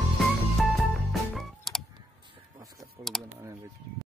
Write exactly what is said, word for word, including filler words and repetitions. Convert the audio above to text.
बस कपड़े बनाने।